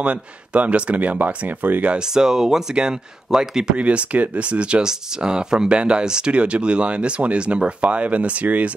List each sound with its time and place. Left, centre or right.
0.0 s speech: right
2.0 s speech: centre
3.7 s speech: right